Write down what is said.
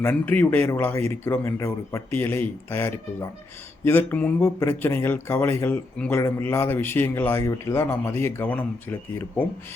நன்றியுடையவர்களாக இருக்கிறோம் என்ற ஒரு பட்டியலை தயாரிப்பதுதான். இதற்கு முன்பு பிரச்சனைகள், கவலைகள், உங்களிடம் இல்லாத விஷயங்கள் ஆகியவற்றில் தான் நாம் அதிக கவனம் செலுத்தி இருப்போம்.